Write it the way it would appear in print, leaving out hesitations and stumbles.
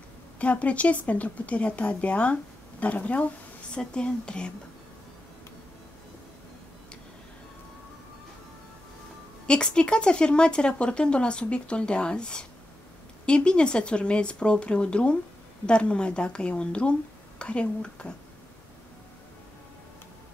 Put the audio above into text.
Te apreciez pentru puterea ta de a, dar vreau să te întreb. Explicați afirmația raportând-o la subiectul de azi. E bine să-ți urmezi propriul drum, dar numai dacă e un drum care urcă.